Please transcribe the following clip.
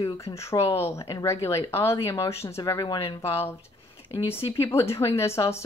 control and regulate all the emotions of everyone involved. And you see people doing this also.